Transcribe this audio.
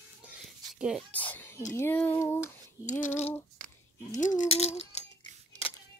Let's get you, you, you.